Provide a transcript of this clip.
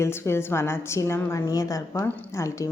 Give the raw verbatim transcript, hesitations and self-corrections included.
Reels feels বানাচ্ছিলাম, বানিয়ে তারপর আলটিমেট।